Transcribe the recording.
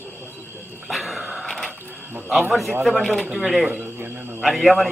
அவன் சித்தம் என்று விட்டுவிடு. அது எவன்?